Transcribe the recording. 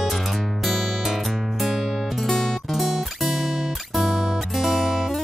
(no speech)